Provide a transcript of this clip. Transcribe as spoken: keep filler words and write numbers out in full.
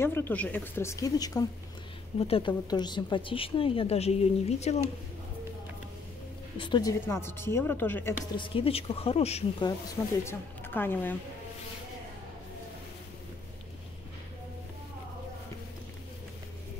Евро, тоже экстра скидочка. Вот это вот тоже симпатичная, я даже ее не видела. сто девятнадцать евро, тоже экстра скидочка, хорошенькая, посмотрите, тканевая.